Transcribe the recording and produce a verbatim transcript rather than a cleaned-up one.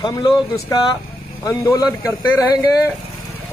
हम लोग उसका आंदोलन करते रहेंगे।